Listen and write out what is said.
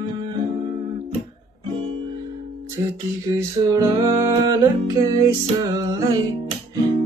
त्यतिकै छोड न केहीलाई।